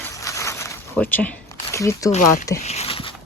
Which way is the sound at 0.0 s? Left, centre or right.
Centre.